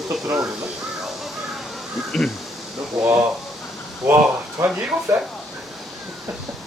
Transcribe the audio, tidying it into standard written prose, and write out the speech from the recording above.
더 들어오는가? 와, 와, 저 한 7살?